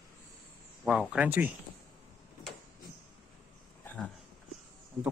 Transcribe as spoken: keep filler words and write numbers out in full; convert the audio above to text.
Wow, keren cuy. Nah, untuk